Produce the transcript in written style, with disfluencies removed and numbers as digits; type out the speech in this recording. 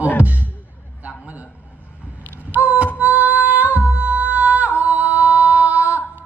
โอ้ สั่งมาเหรอ โอ้